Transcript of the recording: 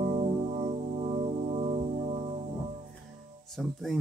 Something.